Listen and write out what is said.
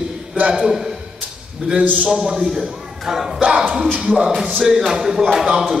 They are told, there is somebody here. That which you have been saying and people are doubting.